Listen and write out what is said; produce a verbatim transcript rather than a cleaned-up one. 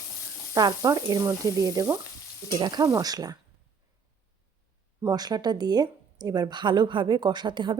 তারপর এর মধ্যে দিয়ে দেব বেটে রাখা মশলা। মশলাটা দিয়ে এবার ভালোভাবে কষাতে হবে।